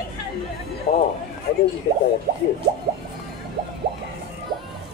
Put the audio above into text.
Ah, I know you think I am cute.